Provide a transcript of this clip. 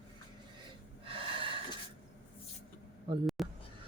ഒന്ന്.